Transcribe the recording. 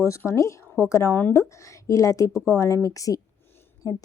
పోసుకొని ఒక రౌండ్ ఇలా తిప్పుకోవాలి మిక్సీ.